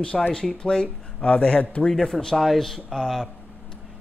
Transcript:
Size heat plate. They had three different size.